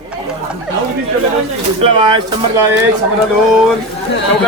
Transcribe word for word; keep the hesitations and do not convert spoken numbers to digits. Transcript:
चला बाय, शंभरला एक, शंभरला दोन.